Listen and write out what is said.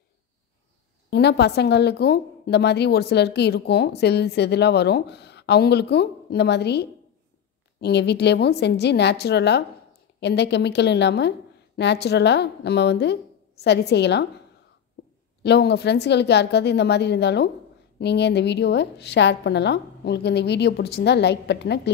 இன்னும் பசங்களுக்கும் இந்த மாதிரி ஒரு சிலருக்கு இருக்கும், செதில் செதிலாக வரும். அவங்களுக்கும் இந்த மாதிரி நீங்கள் வீட்டிலேவும் செஞ்சு நேச்சுரலாக எந்த கெமிக்கலும் இல்லாமல் நேச்சுரலாக நம்ம வந்து சரி செய்யலாம். இல்லை உங்கள் ஃப்ரெண்ட்ஸுகளுக்கு யாருக்காவது இந்த மாதிரி இருந்தாலும் நீங்கள் இந்த வீடியோவை ஷேர் பண்ணலாம். உங்களுக்கு இந்த வீடியோ பிடிச்சிருந்தா லைக் பட்டனை கிளிக்.